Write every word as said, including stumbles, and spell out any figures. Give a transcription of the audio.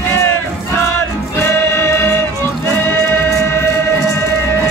Salvemos.